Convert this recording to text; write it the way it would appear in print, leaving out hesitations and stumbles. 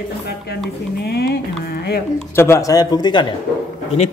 Ditempatkan di sini. Nah, ayo. Coba saya buktikan ya. Ini.